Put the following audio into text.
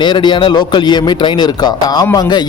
நேரடியான local EMU train இருக்கா? ஆமாங்க,